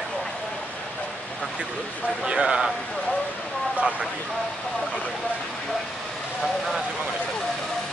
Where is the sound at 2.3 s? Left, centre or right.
Centre.